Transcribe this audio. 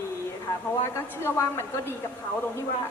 ค่ะ เพราะว่าก็เชื่อว่ามันก็ดีกับเขาตรงที่ว่า